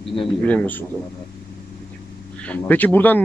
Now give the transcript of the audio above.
Bilemiyorum. Bilemiyorsunuz. Onlara Peki buradan